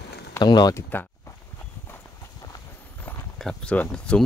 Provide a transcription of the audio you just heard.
ต้องรอติดตาม ครับส่วนซุ้ม